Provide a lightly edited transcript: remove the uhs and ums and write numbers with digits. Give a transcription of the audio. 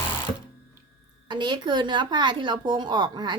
อันนี้คือเนื้อผ้าที่เราโพงออกนะคะ